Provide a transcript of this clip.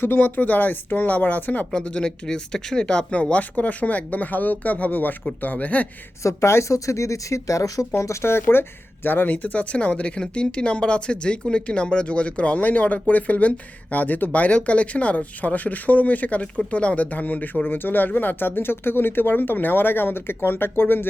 শুধুমাত্র যারা স্টোন লাভার আছেন আপনাদের জন্য একটি রেস্ট্রিকশন, এটা আপনার ওয়াশ করার সময় একদম হালকাভাবে ওয়াশ করতে হবে। হ্যাঁ, সো প্রাইস হচ্ছে দিয়ে দিচ্ছি 1350 টাকা করে। যারা নিতে চাচ্ছেন আমাদের এখানে তিনটি নাম্বার আছে, যেই কোনো একটি নাম্বারে যোগাযোগ করে অনলাইনে অর্ডার করে ফেলবেন। যেহেতু ভাইরাল কালেকশন, আর সরাসরি শোরুমে এসে কালেক্ট করতে হলে আমাদের ধানমন্ডি শোরুমে চলে আসবেন। আর চাঁদনি চক থেকেও নিতে পারবেন, তবে নেওয়ার আগে আমাদেরকে কন্ট্যাক্ট করবেন যে।